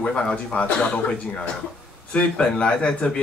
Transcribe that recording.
违反劳基法的资料都汇进来了嘛，所以本来在这边。